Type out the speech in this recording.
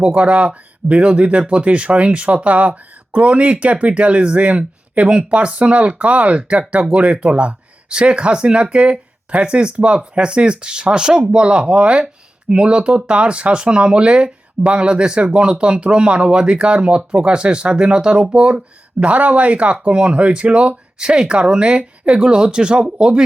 করা, বিরোধীদের প্রতি সহিংসতা, ক্রনিক ক্যাপিটালিজম এবং পার্সোনাল কাল্ট একটা গড়ে তোলা। শেখ হাসিনাকে ফ্যাসিস্ট বা ফ্যাসিস্ট শাসক বলা হয় মূলত তার শাসন আমলে বাংলাদেশের গণতন্ত্র, মানবাধিকার, মত প্রকাশের স্বাধীনতার উপর ধারাবাহিক আক্রমণ হয়েছিল, সেই কারণে। এগুলো হচ্ছে সব।